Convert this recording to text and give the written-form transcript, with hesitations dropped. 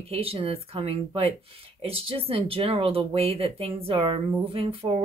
That's coming, but it's just in general the way that things are moving forward.